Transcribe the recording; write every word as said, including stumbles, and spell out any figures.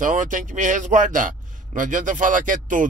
Então eu tenho que me resguardar. Não adianta falar que é todo.